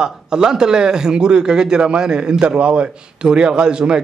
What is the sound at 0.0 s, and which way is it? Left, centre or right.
Speech, centre.